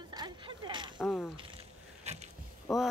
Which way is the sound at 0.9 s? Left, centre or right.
Centre.